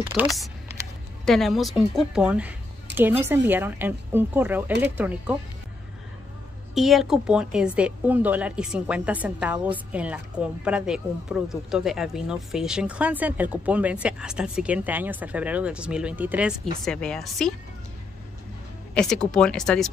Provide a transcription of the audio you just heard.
Tenemos un cupón que nos enviaron en un correo electrónico y el cupón es de $1.50 en la compra de un producto de Aveeno Facial Cleansing. El cupón vence hasta el siguiente año, hasta el febrero del 2023, y se ve así. Este cupón está disponible.